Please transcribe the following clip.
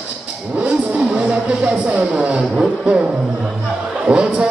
Wíṣkì ọba tó pàṣẹ àná. Ó pọ̀. Wọ́n.